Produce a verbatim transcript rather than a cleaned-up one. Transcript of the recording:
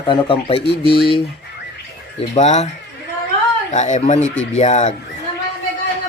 Kano kampay idi. Diba? Kaeman iti biyag.